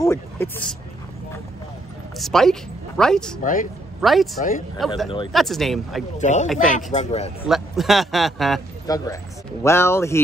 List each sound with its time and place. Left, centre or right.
0.0 s speech: centre
2.1 s speech: centre
4.4 s speech: left
4.7 s speech: centre
6.1 s speech: left
7.4 s speech: centre
8.8 s speech: centre